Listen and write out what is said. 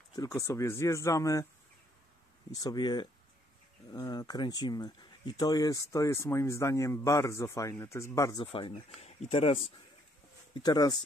Tylko sobie zjeżdżamy i sobie kręcimy. I to jest moim zdaniem bardzo fajne. To jest bardzo fajne. I teraz.